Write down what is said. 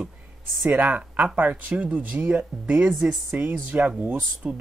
Será a partir do dia 16 de agosto.